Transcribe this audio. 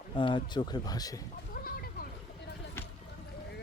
চোখে ভাসে।